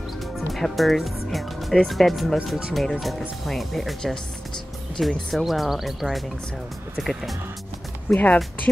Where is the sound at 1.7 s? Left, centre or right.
Centre.